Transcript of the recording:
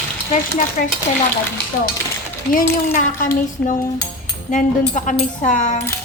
Fresh na fresh talaga dito. Yun yung nakakamiss nung nandun pa kami sa